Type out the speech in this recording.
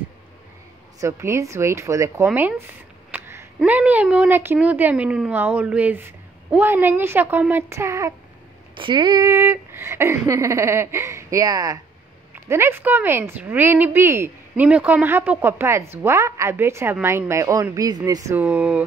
So please wait for the comments. Nani ameona Kinuthia amenunua Always? Huwa ananyesha kwa matatu. Yeah. The next comment, Rini B. Nimekwama hapo kwa pads. Wa I better mind my own business. Oh.